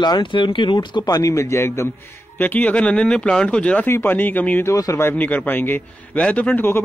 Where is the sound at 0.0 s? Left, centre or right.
Left.